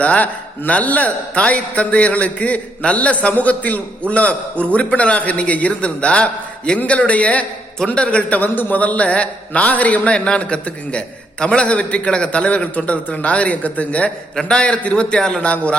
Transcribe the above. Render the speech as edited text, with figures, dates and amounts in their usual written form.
நல்ல தாய் தந்தையர்களுக்கு நல்ல சமூகத்தில் உள்ள ஒரு உறுப்பினராக நீங்க இருந்திருந்தா எங்களுடைய தொண்டர்கள்ட்ட வந்து முதல்ல நாகரிகம்னா என்னன்னு கத்துக்குங்க. தமிழக வெற்றி கழக தலைவர்கள் தொண்டர்கள் நாகரிகம் கத்துங்க. 2026 நாங்க ஒரு